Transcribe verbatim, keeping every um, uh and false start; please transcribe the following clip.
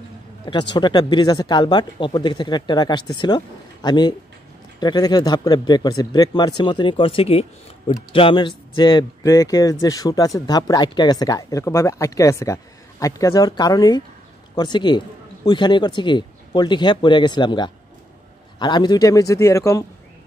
একটা ছোট একটা ব্রিজ আছে কালভার্ট, অপর দিক থেকে একটা ট্রাক আসতেছিল। আমি ট্রাকটা দেখে ধাপ করে ব্রেক মারছি, ব্রেক মারছি মতনই করছি কি ওই ড্রামের যে ব্রেকের যে শুট আছে ধাপ করে আটকা গেছে গা, এরকমভাবে আটকা গেছে গা। আটকা যাওয়ার কারণেই করছে কি ওইখানেই করছে কি পোলট্রি খেয়ে পড়ে গেছিলাম গা। আর আমি দুই টাইমে যদি এরকম।